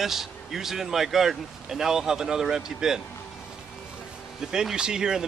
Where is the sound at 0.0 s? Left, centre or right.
Centre.